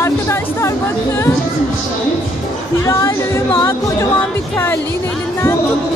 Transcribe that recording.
Arkadaşlar bakın. Hira ile Hüma kocaman bir terliğin elinden tuttu.